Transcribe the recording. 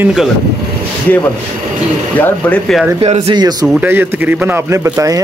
Colour ये वाला। यार बड़े प्यारे प्यारे से ये सूट है, ये तकरीबन आपने बताए हैं।